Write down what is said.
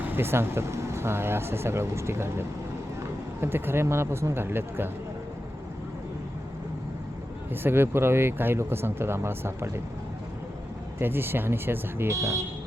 ते सांगतात, हां, या अशा सगळ्या गोष्टी घडल्यात, पण ते खऱ्या मनापासून घडल्यात का? हे सगळे पुरावे काही लोक सांगतात आम्हाला सापडलेत, त्याची शहानिशा झाली आहे का?